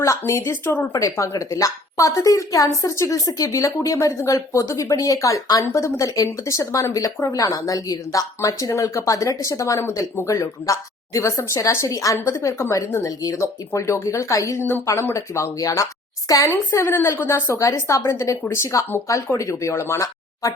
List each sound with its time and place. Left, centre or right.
0.0 s a woman's voice: left
1.1 s a woman's voice: left
12.9 s a woman's voice: left
13.3 s a woman's voice: left
14.6 s a woman's voice: left
15.1 s a woman's voice: left
16.5 s a woman's voice: left